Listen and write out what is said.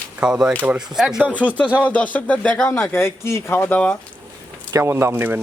খাওয়া দাওয়া একেবারে সুস্থ সবল। একদম সুস্থ সবল। দর্শকদের দেখাও না কে কি খাওয়া দাওয়া। কেমন দাম নেবেন?